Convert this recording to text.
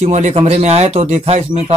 वाले कमरे में आए तो देखा इसमें का।